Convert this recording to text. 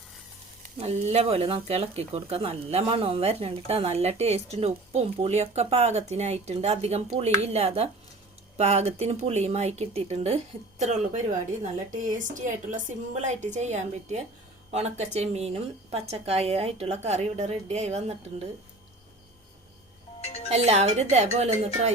നല്ല പോലെ നമുക്ക് ഇളക്കി കൊടുക്കാം. നല്ല മണവും വരുന്നുണ്ട് കേട്ടോ. നല്ല ടേസ്റ്റുണ്ട്. ഉപ്പും പുളിയൊക്കെ പാകത്തിനായിട്ടുണ്ട്. അധികം പുളിയില്ലാതെ പാകത്തിന് പുളിയുമായി കിട്ടിയിട്ടുണ്ട്. ഇത്രയുള്ളൂ പരിപാടി. നല്ല ടേസ്റ്റി ആയിട്ടുള്ള സിമ്പിളായിട്ട് ചെയ്യാൻ പറ്റിയ ഉണക്ക ചെമ്മീനും പച്ചക്കായായിട്ടുള്ള കറി ഇവിടെ റെഡിയായി വന്നിട്ടുണ്ട്. എല്ലാവരും ഇതേപോലെ ഒന്ന് ട്രൈ.